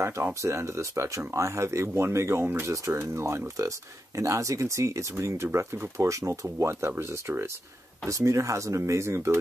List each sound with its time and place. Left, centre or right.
0.0 s speech: right
8.1 s speech: right